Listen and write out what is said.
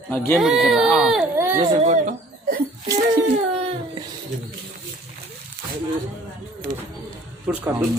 Game పెడుతున్నా చేసే పట్టుకో. తుడుచుకో.